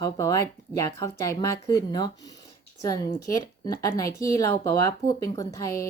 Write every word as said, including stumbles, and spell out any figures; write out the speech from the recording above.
เขาแบบว่าอยากเข้าใจมากขึ้นเนาะ ส่วนเคสอันไหนที่เราแบบว่าพูดเป็นคนไทย